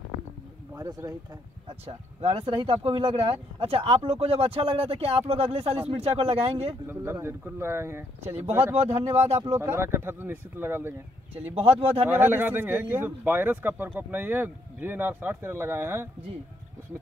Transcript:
Virus रहित है। अच्छा, वायरस रहित आपको भी लग रहा है। अच्छा, आप लोग को जब अच्छा लग रहा था कि आप लोग अगले साल इस मिर्चा को लगाएंगे? बिल्कुल लगाएंगे। चलिए, बहुत बहुत धन्यवाद आप लोग का। 15 कट्ठा तो निश्चित लगा देंगे। चलिए, बहुत बहुत धन्यवाद लगा देंगे कि वायरस का प्रकोप नहीं है। VNR 6013 लगाए हैं जी, उसमें।